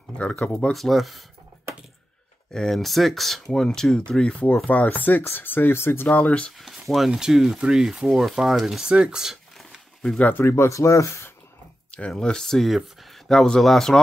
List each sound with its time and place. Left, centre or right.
0.2 s speech: centre
0.7 s speech: centre
2.5 s speech: centre
6.6 s speech: centre
9.6 s a sound: centre
10.1 s speech: left
10.4 s speech: left
12.1 s speech: centre